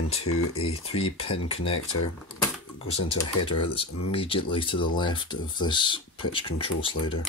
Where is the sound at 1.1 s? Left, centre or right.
Centre.